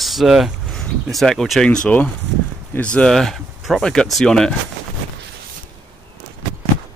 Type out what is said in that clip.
This Echo chainsaw is proper gutsy on it.